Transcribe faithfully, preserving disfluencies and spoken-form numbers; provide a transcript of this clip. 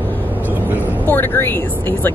To the moon. Four degrees. And he's like,